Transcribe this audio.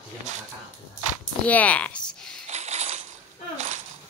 Yes.